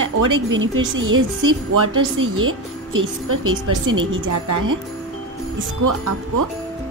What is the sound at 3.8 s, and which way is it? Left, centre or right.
Speech, right.